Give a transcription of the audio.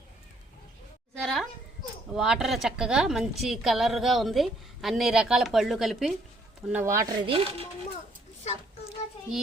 చూసారా, వాటర్ చక్కగా మంచి కలర్గా ఉంది. అన్ని రకాల పళ్ళు కలిపి ఉన్న వాటర్ ఇది.